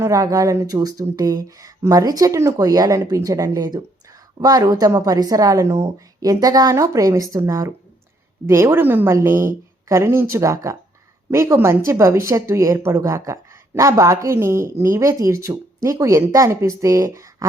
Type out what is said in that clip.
రాగాలను చూస్తుంటే మర్రి చెట్టును కొయ్యాలనిపించడం లేదు. వారు తమ పరిసరాలను ఎంతగానో ప్రేమిస్తున్నారు. దేవుడు మిమ్మల్ని కరుణించుగాక. మీకు మంచి భవిష్యత్తు ఏర్పడుగాక. నా బాకీని నీవే తీర్చు. నీకు ఎంత అనిపిస్తే.